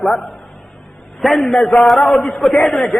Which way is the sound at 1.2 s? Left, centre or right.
Centre.